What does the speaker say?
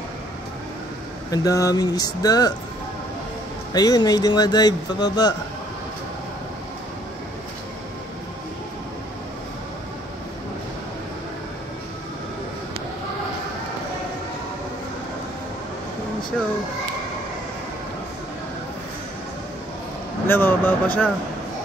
Ang daming isda. Ayun, may dumadive pababa. Ayun siya, oh. Wala, bababa pa siya.